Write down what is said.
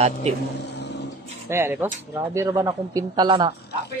Ati mo. Kaya, di boss? Grabe ra ba na akong pintala na.